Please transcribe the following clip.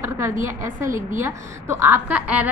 कर दिया, ऐसे लिख दिया, तो आपका एरर।